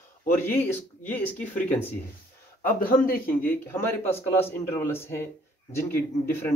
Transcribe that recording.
और ये इसकी फ्रीक्वेंसी है। अब हम देखेंगे कि हमारे पास क्लास इंटरवल्स हैं जिनकी डिफरेंट।